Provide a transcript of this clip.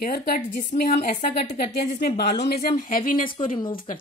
Hair cut जिसमें हम ऐसा कट करते हैं जिसमें बालों में से हम हैवीनेस को रिमूव करते हैं।